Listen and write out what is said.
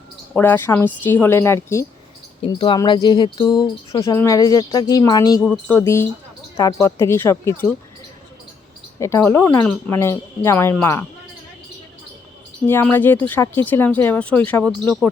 ওরা স্বামী স্ত্রী হলেন আর কি। কিন্তু আমরা যেহেতু সোশ্যাল ম্যারেজেরটাকেই মানি, গুরুত্ব দিই, তারপর থেকেই সব কিছু। এটা হলো ওনার মানে জামাইয়ের মা। যে আমরা যেহেতু সাক্ষী ছিলাম, সে আবার সই সাবতগুলো।